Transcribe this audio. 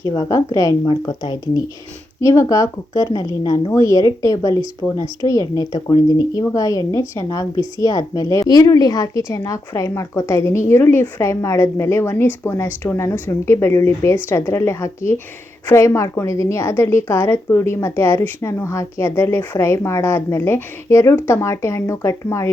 ಇವಾಗ ಗ್ರೈಂಡ್ ಮಾಡ್ಕೊತಾ ಇದ್ದೀನಿ. ಇವಾಗ ಕುಕ್ಕರ್ನಲ್ಲಿ ನಾನು 2 ಟೇಬಲ್ ಸ್ಪೂನಷ್ಟು ಎಣ್ಣೆ ತಗೊಂಡಿದ್ದೀನಿ. ಇವಾಗ ಎಣ್ಣೆ ಚೆನ್ನಾಗಿ ಬಿಸಿ ಆದಮೇಲೆ ಈರುಳ್ಳಿ ಹಾಕಿ ಚೆನ್ನಾಗಿ ಫ್ರೈ ಮಾಡ್ಕೊತಾ ಇದ್ದೀನಿ. ಈರುಳ್ಳಿ ಫ್ರೈ ಮಾಡಿದ್ಮೇಲೆ 1 ಸ್ಪೂನಷ್ಟು ನಾನು ಶುಂಠಿ ಬೆಳ್ಳುಳ್ಳಿ ಪೇಸ್ಟ್ ಅದರಲ್ಲೇ ಹಾಕಿ ಫ್ರೈ ಮಾಡ್ಕೊಂಡಿದ್ದೀನಿ. ಅದರಲ್ಲಿ ಖಾರದ ಪುಡಿ ಮತ್ತು ಅರಿಶಿನನೂ ಹಾಕಿ ಅದರಲ್ಲೇ ಫ್ರೈ ಮಾಡಾದಮೇಲೆ 2 ಟಮಾಟೆ ಹಣ್ಣು ಕಟ್ ಮಾಡಿ.